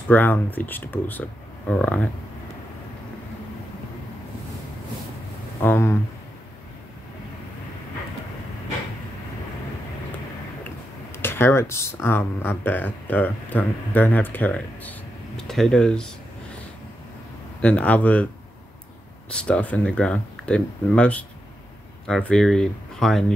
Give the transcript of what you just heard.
Ground vegetables are alright. Carrots are bad though. Don't have carrots. Potatoes and other stuff in the ground. They most are very high in